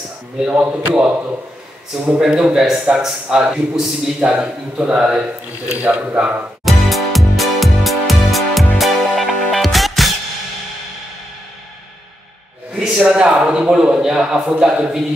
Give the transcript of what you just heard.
Meno 8 più 8, se uno prende un Vestax ha più possibilità di intonare un determinato brano. Cristian Adamo di Bologna ha fondato il